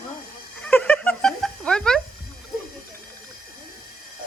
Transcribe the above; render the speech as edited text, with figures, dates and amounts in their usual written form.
બોલ બોલ.